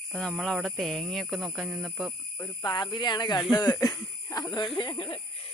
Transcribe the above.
അപ്പൊ നമ്മളവിടെ തേങ്ങയൊക്കെ നോക്കാൻ നിന്നപ്പോ ഒരു പാമ്പിനെയാണ് കണ്ടത്. അതുകൊണ്ട് ഞങ്ങള്.